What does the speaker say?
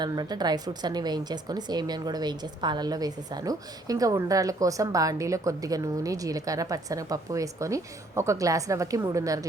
అనమాట. Dry fruits అన్నీ వేయించేసుకొని సేమియాని కూడా వేయించేసి పాలల్లో వేసేసాను. ఇంకా ఉండ్రాళ్ళ కోసం బాండీలో కొద్దిగా నూనె, జీలకర్ర, పచ్చనపప్పు వేసుకొని ఒక గ్లాస్ రవ్వకి 3.5.